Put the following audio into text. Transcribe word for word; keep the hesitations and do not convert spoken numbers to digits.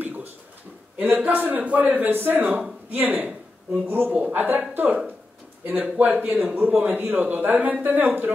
En el caso en el cual el benceno tiene un grupo atractor, en el cual tiene un grupo metilo totalmente neutro,